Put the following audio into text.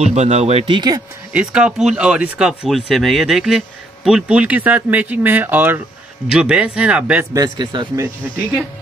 बना हुआ है, ठीक है। इसका फूल और इसका फूल सेम है, ये देख ले, फूल फूल के साथ मैचिंग में है और जो बेस है ना, बेस बेस के साथ मैच है, ठीक है।